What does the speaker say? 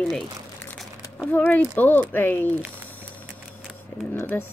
I've already bought these in another.